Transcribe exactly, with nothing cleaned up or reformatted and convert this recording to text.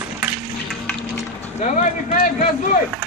Давай, Михаил, газуй!